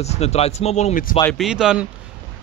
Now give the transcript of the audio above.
Das ist eine Dreizimmerwohnung mit zwei Bädern.